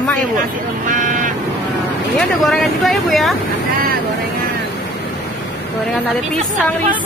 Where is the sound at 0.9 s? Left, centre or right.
Right.